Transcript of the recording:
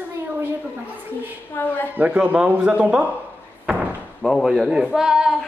Roger pour pas qu'il triche. Ouais. D'accord, ben on vous attend pas? Bah on va y aller. Hein. Bah.